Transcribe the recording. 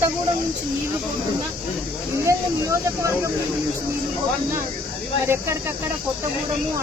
కొత్తగూడెం నుంచి నీళ్లు పోతున్నా, ఇల్లెందు నియోజకవర్గం నుంచి నీళ్లు పోతున్నా, మరి ఎక్కడికక్కడ కొత్తగూడెము,